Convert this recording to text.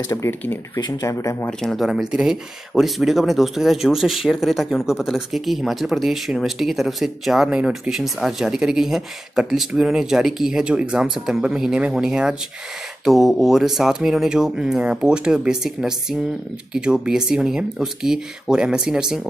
Update की notification time to time हमारे channel द्वारा मिलती रहे। और इस वीडियो को अपने दोस्तों के साथ जरूर से शेयर करें ताकि उनको पता लग सके कि हिमाचल प्रदेश यूनिवर्सिटी की तरफ से 4 नई नोटिफिकेशंस आज जारी करी गई हैं। कट लिस्ट भी उन्होंने जारी की है जो एग्जाम सितंबर महीने में होनी है आज तो। और साथ में इन्होंने जो post basic nursing की जो बीएससी होनी है उसकी और एमएससी नर्सिंग।